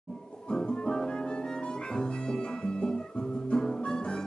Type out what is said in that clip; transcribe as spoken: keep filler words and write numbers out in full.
(no speech)